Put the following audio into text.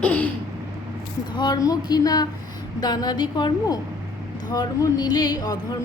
ধর্ম কি না দানাদি কর্ম? ধর্ম নিলেই অধর্ম।